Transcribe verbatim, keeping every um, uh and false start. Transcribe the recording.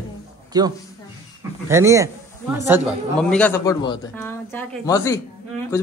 क्यों है नहीं है? सच बात, मम्मी का सपोर्ट बहुत है। हाँ, मौसी। कुछ।